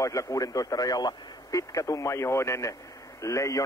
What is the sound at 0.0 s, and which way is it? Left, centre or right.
A man's voice, left.